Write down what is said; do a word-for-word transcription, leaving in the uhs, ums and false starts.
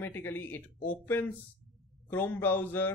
Automatically it opens Chrome browser.